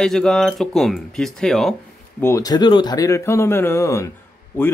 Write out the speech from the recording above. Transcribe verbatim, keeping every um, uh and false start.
사이즈가 조금 비슷해요. 뭐 제대로 다리를 펴놓으면은 오히려